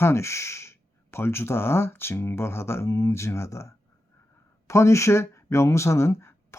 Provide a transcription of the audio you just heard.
Punish, 벌주다, 징벌하다, 응징하다. Punish의 명사는